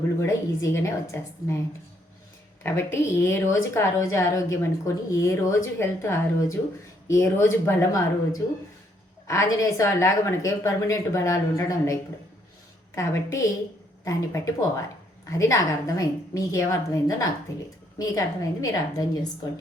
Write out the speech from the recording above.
కూడా ఈజీగానే వచ్చేస్తున్నాయండి. కాబట్టి ఏ రోజుకి ఆ రోజు ఆరోగ్యం అనుకొని, ఏ రోజు హెల్త్ ఆ రోజు, ఏ రోజు బలం ఆ రోజు. ఆంజనేయ స్వామి లాగా మనకేం పర్మనెంట్ బలాలు ఉండడం లే ఇప్పుడు. కాబట్టి దాన్ని బట్టి పోవాలి. అది నాకు అర్థమైంది. మీకేం అర్థమైందో నాకు తెలియదు. మీకు అర్థమైంది, మీరు అర్థం చేసుకోండి.